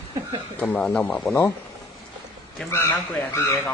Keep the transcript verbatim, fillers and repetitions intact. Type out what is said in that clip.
ကင်မရာနောက်မှာပေါ့နော်။ ကင်မရာနောက်ကွယ်ကသူရဲကောင်း။